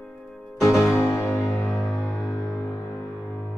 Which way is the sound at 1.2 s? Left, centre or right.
Left.